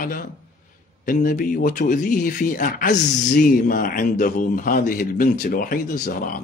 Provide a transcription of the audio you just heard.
على النبي وتؤذيه في أعز ما عنده، هذه البنت الوحيدة الزهراء.